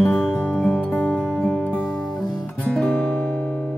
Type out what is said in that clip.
(no speech)